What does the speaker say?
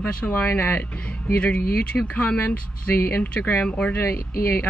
Us a line at either the YouTube comments, the Instagram, or the